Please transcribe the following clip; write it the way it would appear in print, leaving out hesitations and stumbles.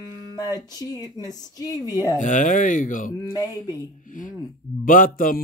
Mischievous. There you go. Maybe. But the